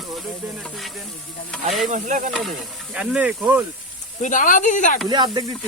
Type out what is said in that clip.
আর এই মশলা কেন দেবে? এনে খোল। তুই দাঁড়া দিদি, দেখ। খুলে অর্ধেক দিচ্ছি।